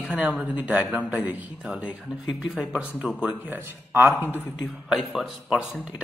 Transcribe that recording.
এখানে আমরা যদি ডায়াগ্রামটাই দেখি, তাহলে এখানে 55%-এর উপরে কে আছে? আর কিন্তু 55% এটা।